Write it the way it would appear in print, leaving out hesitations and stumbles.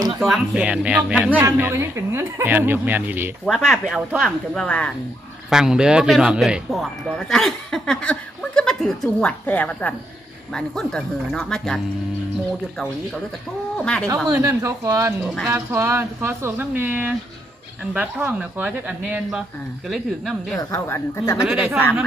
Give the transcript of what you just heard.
สองเส้น แม่นแม่นแม่น เงิน แม่น ก็ยังเป็นเงิน แม่นอยู่แม่นอีหลี ผัวป้าไปเอาท่องจนว่า ฟังเด้อพี่น้องเอ้ย ปอบบอกว่าซั่น มึงก็มาถือจุหวดแท้ว่าซั่นบ้านนี้คนก็เห่อเนาะมาจากหมู่อยู่เกาหลีเกาหลีก็โทรมาได้ เอามือนั่นเขาคอนว่าขอโศกน้ำแน่อันบัตรทองน่ะขอจักอันแน่นบ่ก็เลยถือน้ำเด้ เออเขาอันเขาจะมันจะได้สาม